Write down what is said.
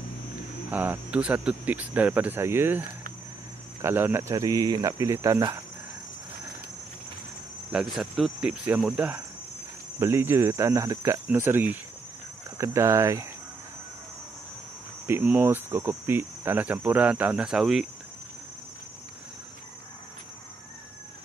Tu satu tips daripada saya. Kalau nak cari, nak pilih tanah. Lagi satu tips yang mudah, beli je tanah dekat nursery, kat kedai. Peat moss, cocopeat, tanah campuran, tanah sawit.